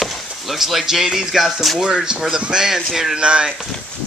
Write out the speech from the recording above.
Looks like JD's got some words for the fans here tonight.